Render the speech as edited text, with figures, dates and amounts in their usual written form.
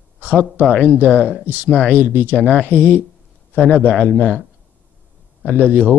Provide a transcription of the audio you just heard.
خط عند إسماعيل بجناحه فنبع الماء الذي هو.